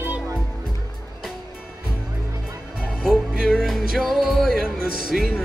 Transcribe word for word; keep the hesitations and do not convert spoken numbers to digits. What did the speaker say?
I hope you're enjoying the scenery.